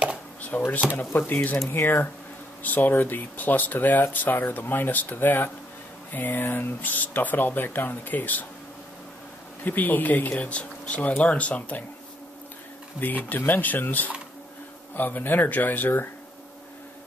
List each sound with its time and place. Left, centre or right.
0.5 s speech: left
9.7 s speech: left
13.0 s speech: left